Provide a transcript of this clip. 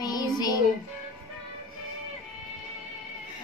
Amazing.